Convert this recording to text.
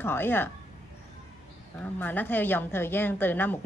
Khỏi ạ. Mà nó theo dòng thời gian từ năm.